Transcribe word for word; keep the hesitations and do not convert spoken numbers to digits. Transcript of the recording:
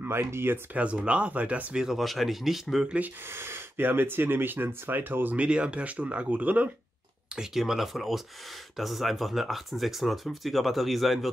Meinen die jetzt per Solar? Weil das wäre wahrscheinlich nicht möglich. Wir haben jetzt hier nämlich einen zweitausend Milliampere-Stunden Akku drinne. Ich gehe mal davon aus, dass es einfach eine achtzehn sechshundertfünfziger Batterie sein wird.